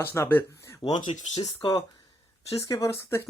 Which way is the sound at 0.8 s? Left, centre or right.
Left.